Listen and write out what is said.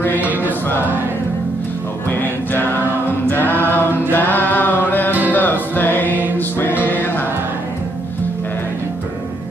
Ring of fire. I went down, down, down, and the flames went high, and it burned.